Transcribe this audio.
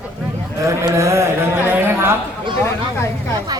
เดินไปเลยเดินไปเลยนะครับ ไก่ไก่